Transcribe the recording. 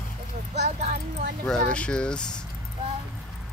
There's a bug on one of them. Radishes. Bug.